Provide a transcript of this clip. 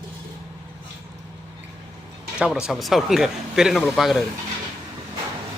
சாப்பிட சாப்பிட சாப்பிடுங்க. பெரிய நம்மளை பார்க்குறாரு.